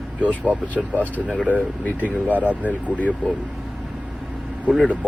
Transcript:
Jose Pappachan pastor ഞങ്ങളുടെ മീറ്റിംഗിൽ ആരാധനയിൽ കൂടിയപ്പോൾ പുള്ളിയുടെ